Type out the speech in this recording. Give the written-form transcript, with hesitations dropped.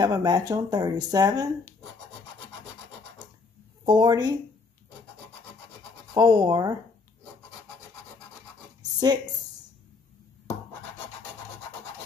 Have a match on 37, 40, 4, 6.